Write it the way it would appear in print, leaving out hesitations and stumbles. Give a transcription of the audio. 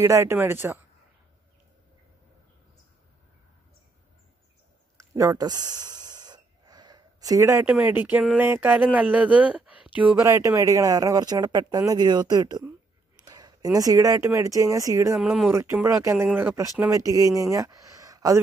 സീഡായിട്ട് മേടിച്ച ലോട്ടസ്. സീഡായിട്ട് മേടിക്കണേക്കാളും നല്ലത് ട്യൂബറായിട്ട് മേടിക്കണം, കാരണം കുറച്ചും കൂടെ പെട്ടെന്ന് ഗ്രോത്ത് കിട്ടും. പിന്നെ സീഡായിട്ട് മേടിച്ച് കഴിഞ്ഞാൽ സീഡ് നമ്മൾ മുറിക്കുമ്പോഴൊക്കെ എന്തെങ്കിലുമൊക്കെ പ്രശ്നം പറ്റി കഴിഞ്ഞ് കഴിഞ്ഞാൽ അത്.